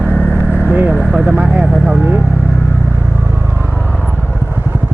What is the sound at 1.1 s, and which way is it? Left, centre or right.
Speech, centre.